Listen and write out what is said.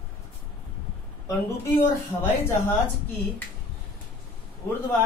पनडुब्बी और हवाई जहाज की ऊर्ध्वाधर।